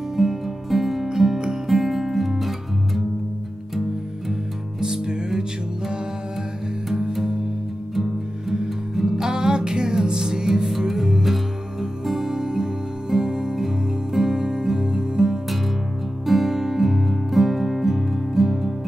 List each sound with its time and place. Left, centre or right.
0.1 s music: centre
4.7 s music: right
7.9 s music: centre
9.3 s music: right
14.1 s music: centre
16.3 s music: centre